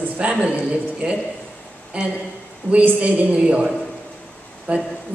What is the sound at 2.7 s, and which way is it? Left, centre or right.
Speech, left.